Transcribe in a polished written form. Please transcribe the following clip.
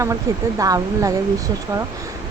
আমার খেতে দারুণ লাগে, বিশ্বাস করো।